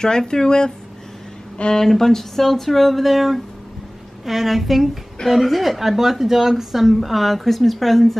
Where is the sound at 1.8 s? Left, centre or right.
Centre.